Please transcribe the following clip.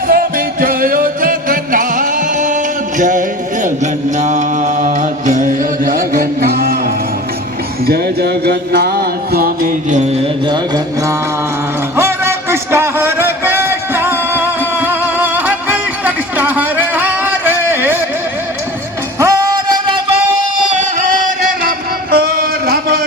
Swami Jay Jagannath. Jay Jagannath, Jay Jagannath, Jay Jagannath Swami, Jay Jagannath. Hare Krishna Hare Krishna Krishna Krishna Hare Hare, Hare Ram Hare Ram Ram.